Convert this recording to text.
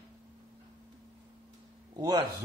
O azul.